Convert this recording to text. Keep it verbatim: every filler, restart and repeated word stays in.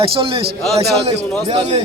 একচল্লিশ, একচল্লিশ, বিয়াল্লিশ।